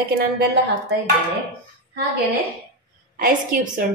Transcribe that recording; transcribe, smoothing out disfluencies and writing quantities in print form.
ಅದಕ್ಕೆ ನಾನು ಬೆಲ್ಲ ಹಾಕ್ತಾ ಇದ್ದೇನೆ. ಹಾಗೆಯೇ ಐಸ್ ಕ್ಯೂಬ್ಸ್ ಉಂಟು.